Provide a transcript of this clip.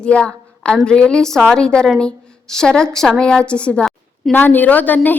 I am really sorry Dharani. Sharath ಕ್ಷಮೆಯಾಚಿಸಿದ. ನಾನಿರೋದನ್ನೇ.